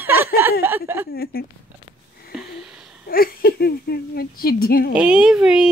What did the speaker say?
What you doing? Avery.